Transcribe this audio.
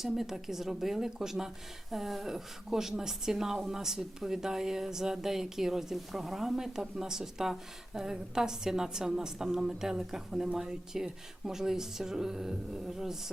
Ми так і зробили. Кожна стіна у нас відповідає за деякий розділ програми. Так, у нас ось та стіна, це у нас там на метеликах, вони мають можливість.